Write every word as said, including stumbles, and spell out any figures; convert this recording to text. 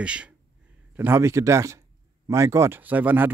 Dann habe ich gedacht, mein Gott, seit wann hat